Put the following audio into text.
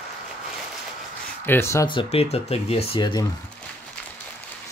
E sad se pitate gdje sjedim.